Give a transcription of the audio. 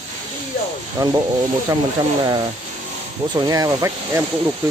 Toàn bộ 100% là gỗ sồi Nga và vách em cũng đục từ.